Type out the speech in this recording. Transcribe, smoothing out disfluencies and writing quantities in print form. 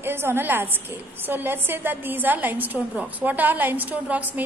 is on a large scale. So let's say that these are limestone rocks. What are limestone rocks made